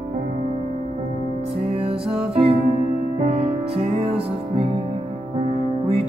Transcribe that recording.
Tales of you, tales of me. We